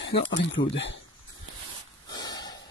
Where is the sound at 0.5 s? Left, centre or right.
Left.